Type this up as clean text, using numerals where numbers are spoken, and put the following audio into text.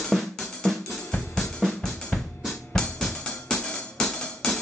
(no speech)